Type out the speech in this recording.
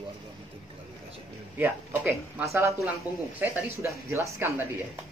Ya, oke. Masalah tulang punggung. Saya tadi sudah jelaskan tadi ya.